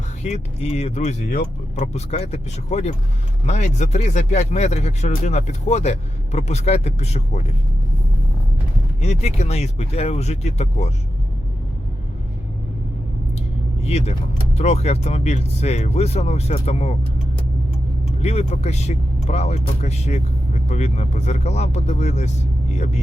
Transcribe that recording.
І, друзі, його пропускайте пішоходів навіть за 3-5 метрів, якщо людина підходить, пропускайте пішоходів. І не тільки на іспиті, а й у житті також. Їдемо. Трохи автомобіль цей висунувся, тому лівий показчик, правий показчик, відповідно по дзеркалам подивились і об'їхали.